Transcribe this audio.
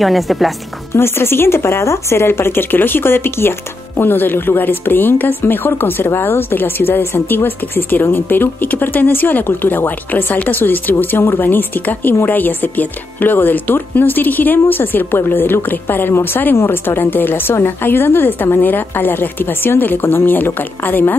De plástico. Nuestra siguiente parada será el Parque Arqueológico de Pikillacta, uno de los lugares preincas mejor conservados de las ciudades antiguas que existieron en Perú y que perteneció a la cultura huari. Resalta su distribución urbanística y murallas de piedra. Luego del tour, nos dirigiremos hacia el pueblo de Lucre para almorzar en un restaurante de la zona, ayudando de esta manera a la reactivación de la economía local. Además,